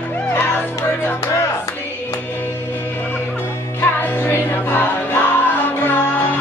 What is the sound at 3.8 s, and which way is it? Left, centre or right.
Music, left.